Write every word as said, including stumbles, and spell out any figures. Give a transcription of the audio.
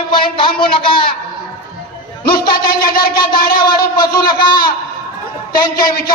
पर्यंत थांबू नका. नुसता त्यांच्यासारख्या दाढ्या वाढून बसू नका. त्यांचे विचार.